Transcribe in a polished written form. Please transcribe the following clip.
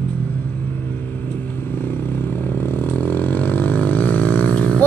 (no speech)